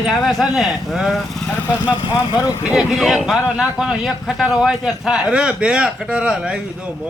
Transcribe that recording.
આવે છે ને. હા. સરપંચમાં ફોર્મ ભરું, ઘીરે ઘીરે એક ભારો નાખવાનો, એક ખટારો હોય ત્યારે થાય. અરે બે ખટારા લાવી દો.